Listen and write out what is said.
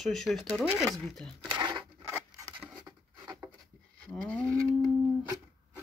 Что, еще и второе разбито?